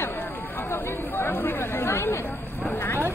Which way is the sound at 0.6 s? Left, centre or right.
Left.